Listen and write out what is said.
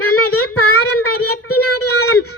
நமது பாரம்பரியத்தின் அடையாளம்.